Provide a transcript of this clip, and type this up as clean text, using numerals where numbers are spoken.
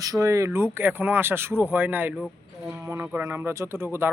অবশ্যই লোক এখনও আসা শুরু হয় নাই। লোক মনে করেন আমরা যতটুকু।